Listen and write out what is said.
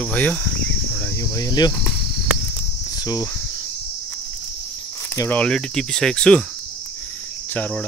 भयो, एउटा यो भइहाल्यो। सो एउटा अलरेडी टिपिसकेको छु, चारवटा।